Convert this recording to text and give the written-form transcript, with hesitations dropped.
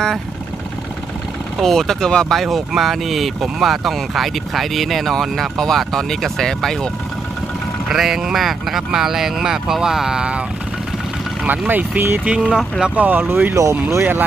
โอ้ถ้าเกิดว่าใบหกมานี่ผมว่าต้องขายดิบขายดีแน่นอนนะเพราะว่าตอนนี้กระแสใบหก แรงมากนะครับมาแรงมากเพราะว่า มันไม่ฟรีทิ้งเนาะแล้วก็ลุยลมลุยอะไร